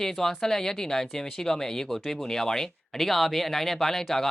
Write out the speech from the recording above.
ည်စွာဆက်လက်ရပ်တည်နိုင်ခြင်းမရှိတော့မယ့်အရေးကိုတွေးပူနေရပါတယ်။အဓိကအားဖြင့်အနိုင်နဲ့ပိုင်းလိုက်တာက